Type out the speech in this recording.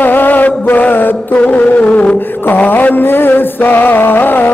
मोहब्बतों का निसार।